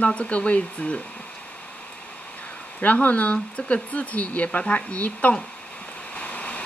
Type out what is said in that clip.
到这个位置，然后呢，这个字体也把它移动。